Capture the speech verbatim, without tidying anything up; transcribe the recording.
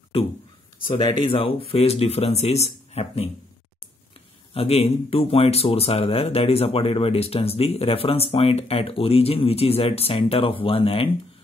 two. So that is how phase difference is happening. Again, two point source are there, that is separated by distance d. Reference point at origin, which is at center of one and.